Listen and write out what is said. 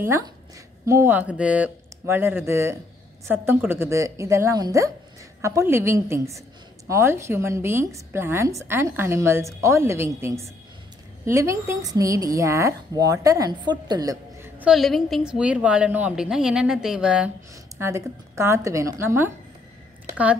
எல்லாம் மூவ் ஆகுது, வளருது, சத்தம் கொடுக்குது, இதெல்லாம் வந்து அப்போ living things. All human beings, plants and animals are living things. Living things need air, water and food to live. So living things உயிர் வாழணும் அப்படின்னா என்னென்ன தேவை? அதுக்கு காற்று வேணும். நம்ம காற்று.